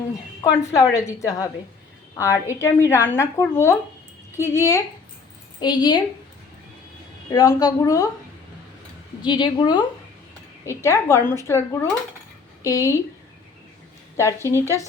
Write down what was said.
কর্নফ্লাওয়ারে দিতে হবে। আর এটা আমি রান্না করব কি দিয়ে, এই যে লঙ্কা গুঁড়ো, জিরে গুঁড়ো, এটা গরম মশলার গুঁড়ো, এই দারচিনিটা।